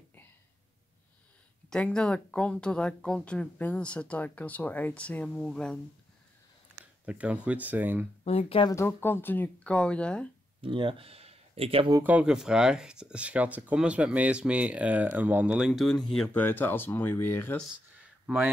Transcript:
Ik denk dat het komt doordat ik continu binnen zit, dat ik er zo uitzie en moe ben. Dat kan goed zijn. Want ik heb het ook continu koud, hè? Ja. Ik heb ook al gevraagd, schat, kom eens met mij eens mee een wandeling doen hier buiten als het mooi weer is. Maar